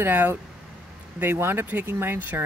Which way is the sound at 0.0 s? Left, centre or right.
Right.